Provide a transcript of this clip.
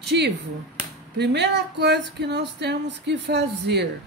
Primeira coisa que nós temos que fazer.